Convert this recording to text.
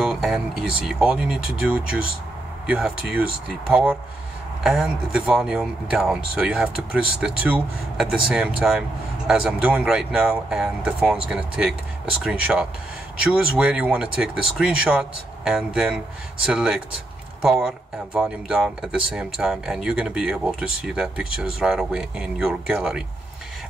And easy. All you need to do, just you have to use the power and the volume down. So you have to press the two at the same time as I'm doing right now, and the phone's gonna take a screenshot. Choose where you want to take the screenshot and then select power and volume down at the same time, and you're going to be able to see that pictures right away in your gallery.